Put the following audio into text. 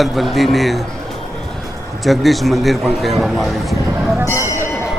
મંદિરને જગદીશ મંદિર પણ કહેવામાં આવે છે.